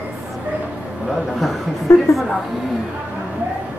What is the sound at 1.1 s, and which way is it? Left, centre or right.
Speech, centre.